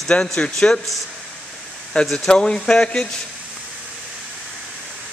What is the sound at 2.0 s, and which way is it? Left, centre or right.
Speech, centre.